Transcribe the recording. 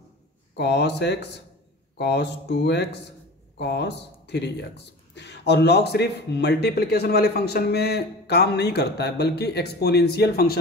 cos x, cos 2x, cos 3x। और log सिर्फ multiplication वाले फंक्शन में काम नहीं करता है, बल्कि एक्सपोनेंशियल फंक्शन।